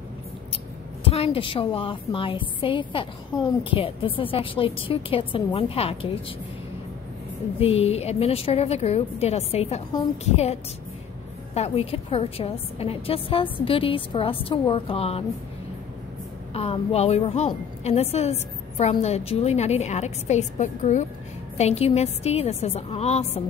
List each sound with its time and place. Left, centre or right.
1.0 s a woman's voice: left
7.6 s a woman's voice: left
16.5 s a woman's voice: left